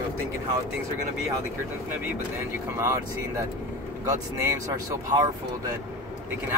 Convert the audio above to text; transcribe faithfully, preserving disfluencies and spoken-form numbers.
Of thinking how things are gonna be, how the kirtan's gonna be, but then you come out seeing that God's names are so powerful that they can.